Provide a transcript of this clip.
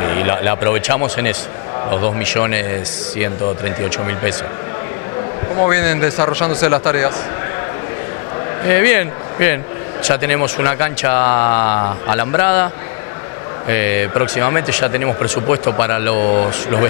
Y la aprovechamos en eso, los 2.138.000 pesos. ¿Cómo vienen desarrollándose las tareas? Bien, bien. Ya tenemos una cancha alambrada. Próximamente ya tenemos presupuesto para los